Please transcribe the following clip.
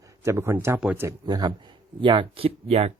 จะเป็นคนเจ้าโปรเจกต์นะครับ อยากคิดอยาก